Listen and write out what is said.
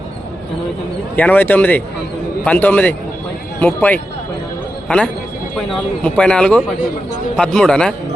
89 19 30 అనా 34 13 అనా.